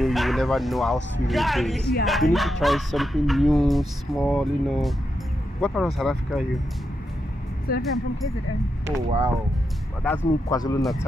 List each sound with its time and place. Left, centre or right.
0.0 s speech: centre
5.9 s speech: centre
7.7 s speech: left
8.8 s speech: centre
10.0 s speech: centre
10.8 s speech: centre